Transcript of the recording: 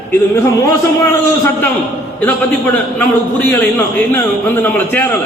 இது மிக மோசமானது ஒரு சட்டம். இதை பத்தி நம்மளுக்கு புரியலை, இன்னும் வந்து நம்மளை சேரல.